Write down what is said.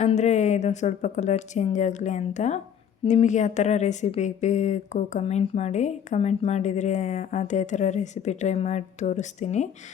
ಅಂದರೆ ಇದು ಸ್ವಲ್ಪ ಕಲರ್ ಚೇಂಜ್ ಆಗಲಿ ಅಂತ. ನಿಮಗೆ ಆ ಥರ ರೆಸಿಪಿ ಬೇಕು ಕಮೆಂಟ್ ಮಾಡಿ. ಕಮೆಂಟ್ ಮಾಡಿದರೆ ಅದೇ ಥರ ರೆಸಿಪಿ ಟ್ರೈ ಮಾಡಿ ತೋರಿಸ್ತೀನಿ.